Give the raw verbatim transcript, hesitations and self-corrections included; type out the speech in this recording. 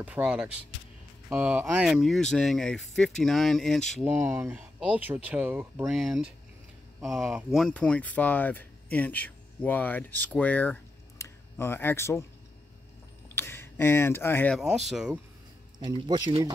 Products. Uh, I am using a fifty-nine inch long Ultratow brand, uh, one point five inch wide square uh, axle. And I have also, and what you need